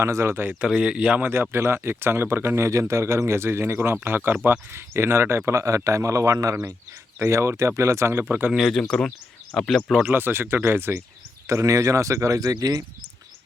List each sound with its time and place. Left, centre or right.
0.0 s speech: right
0.6 s speech: centre
1.2 s speech: right
5.5 s speech: right
8.2 s speech: right
8.5 s speech: centre
10.1 s speech: right
11.4 s speech: right